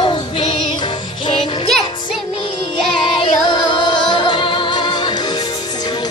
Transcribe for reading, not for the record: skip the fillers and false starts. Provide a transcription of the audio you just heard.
Can get to me, yeah.